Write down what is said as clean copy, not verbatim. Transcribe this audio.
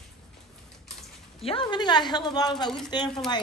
Y'all really got hella bottles. Like, we stand for like.